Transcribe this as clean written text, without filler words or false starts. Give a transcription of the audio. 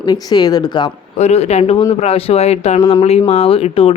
Mix ചെയ്തെടുക്കാം. ഒരു 2-3 പ്രാവശ്യമായിട്ടാണ് നമ്മൾ ഈ മാവ് ഇട്ട്.